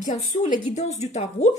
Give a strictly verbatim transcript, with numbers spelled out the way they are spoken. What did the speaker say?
Bien sûr, la guidance du tarot.